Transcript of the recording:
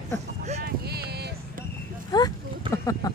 Hah?